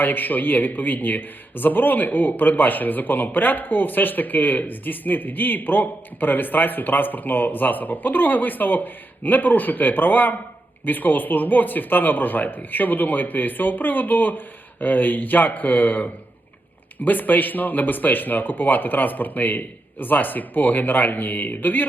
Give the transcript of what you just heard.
Якщо є відповідні заборони у передбаченому законом порядку, все ж таки здійснити дії про перереєстрацію транспортного засобу. По-друге, висновок: не порушуйте права військовослужбовців та не ображайте їх. Що ви думаєте з цього приводу, як безпечно, небезпечно купувати транспортний засіб по генеральній довіреності?